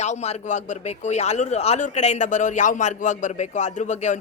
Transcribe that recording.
ಯಾವ ಮಾರ್ಗವಾಗಿ ಬರಬೇಕು, ಆಲೂರು ಕಡೆಯಿಂದ ಬರೋರು ಯಾವ ಮಾರ್ಗವಾಗಿ ಬರಬೇಕು, ಅದ್ರ ಬಗ್ಗೆ.